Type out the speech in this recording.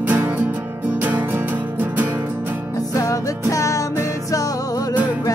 Summertime is all around.